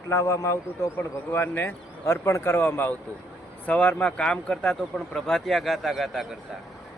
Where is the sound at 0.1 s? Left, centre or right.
Left.